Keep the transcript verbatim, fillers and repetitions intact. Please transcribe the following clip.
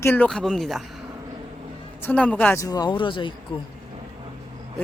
길로 가봅니다. 소나무가 아주 어우러져 있고.